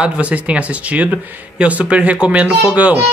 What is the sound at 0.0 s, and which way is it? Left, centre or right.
Speech, centre.